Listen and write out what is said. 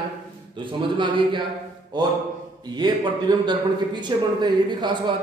तो समझ में आ गई क्या? और ये प्रतिबिंब दर्पण के पीछे बनते हैं, ये भी खास बात।